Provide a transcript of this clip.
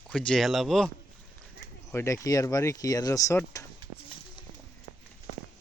খুঁজে হেলাবো। ওইটা কি আর বাড়ি, কি আর রিসোর্ট।